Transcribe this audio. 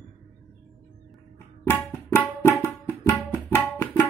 (no speech)